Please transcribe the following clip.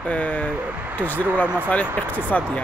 كتجري وراء مصالح اقتصادية.